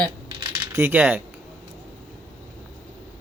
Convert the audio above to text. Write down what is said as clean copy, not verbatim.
কি কেক?